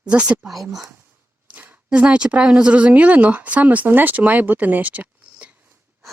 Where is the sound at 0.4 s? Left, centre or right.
Centre.